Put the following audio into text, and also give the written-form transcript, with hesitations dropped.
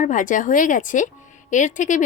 ভাজা হয়ে গেছে। এর থেকে।